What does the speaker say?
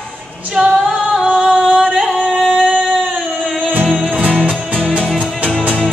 Lloré.